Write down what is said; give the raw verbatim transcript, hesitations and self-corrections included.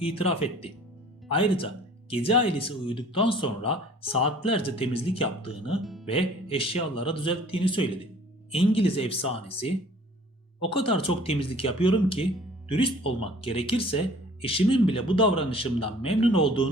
itiraf etti. Ayrıca gece ailesi uyuduktan sonra saatlerce temizlik yaptığını ve eşyaları düzelttiğini söyledi. İngiliz efsanesi, "O kadar çok temizlik yapıyorum ki dürüst olmak gerekirse eşimin bile bu davranışımdan memnun olduğunu"